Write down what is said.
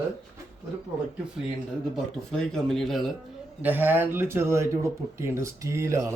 ഒരു product free ഉണ്ട്. ഇത് ബട്ടർഫ്ലൈ കമ്പനിയുടെയാണ്. ഇതിന്റെ ഹാൻഡിൽ ചെറുതായിട്ട് ഇവിടെ പൊട്ടിയുണ്ട്, സ്റ്റീലാണ്.